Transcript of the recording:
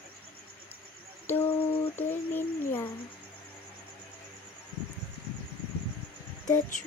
To the Minya. The